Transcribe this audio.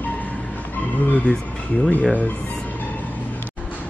Ooh, these Pilias.